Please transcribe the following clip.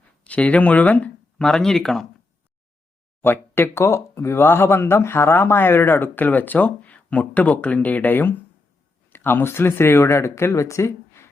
ശരീരം മുഴുവൻ മറഞ്ഞിരിക്കണം. ഒറ്റക്കോ വിവാഹബന്ധം ഹറാമായവരുടെ അടുക്കൽ വെച്ചോ മുട്ടുപൊക്കിളിന്റെ ഇടയും അമുസ്ലിം സ്ത്രീകളുടെ അടുക്കൽ വെച്ച്.